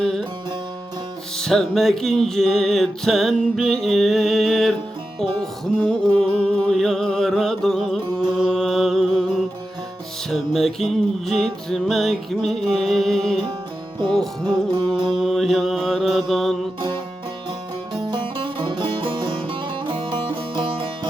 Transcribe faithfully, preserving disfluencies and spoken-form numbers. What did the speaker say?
Sevmek inciten bir ok mu yaradan? Sevmek incitmek mi, ok mu yaradan?